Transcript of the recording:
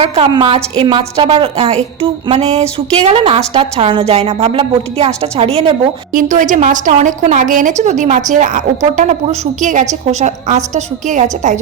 মাছ, এই মাছটা আবার একটু মানে শুকিয়ে গেলে না আঁশটা ছাড়ানো যায় না। ভাবলাম বটি দিয়ে আঁশটা ছাড়িয়ে নেব, কিন্তু ওই যে মাছটা অনেকক্ষণ আগে এনেছে তো, দিয়ে মাছের ওপরটা না পুরো শুকিয়ে গেছে, খোসা আঁশটা শুকিয়ে গেছে, তাই।